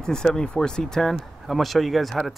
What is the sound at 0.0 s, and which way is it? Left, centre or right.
Speech, centre.